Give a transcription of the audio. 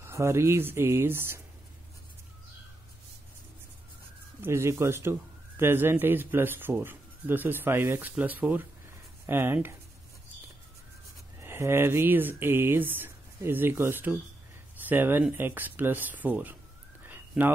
Hari's age is equals to present age plus 4. This is 5x plus 4, and Harry's age is equals to 7x plus 4. Now